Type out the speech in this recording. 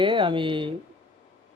আমি।